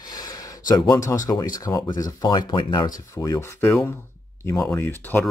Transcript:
So one task I want you to come up with is a 5-point narrative for your film. You might want to use Todoroff